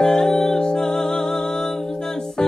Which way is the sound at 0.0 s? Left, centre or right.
Left.